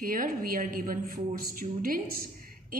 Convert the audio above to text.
Here we are given 4 students.